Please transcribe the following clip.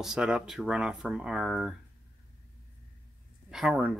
Set up to run off from our power.